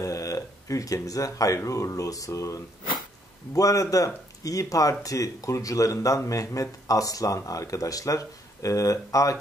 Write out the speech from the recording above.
Ülkemize hayırlı uğurlu olsun. Bu arada İyi Parti kurucularından Mehmet Aslan arkadaşlar.